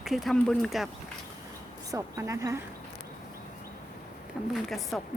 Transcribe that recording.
คือทำบุญกับ ศพนะคะ ทำบุญกับศพ